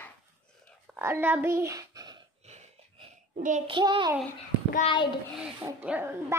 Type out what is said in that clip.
और अभी देखे गाइड।